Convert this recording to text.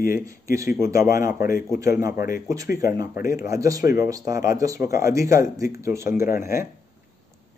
किसी को दबाना पड़े, कुचलना पड़े, कुछ भी करना पड़े, राजस्व व्यवस्था, राजस्व का अधिकाधिक जो संग्रहण है।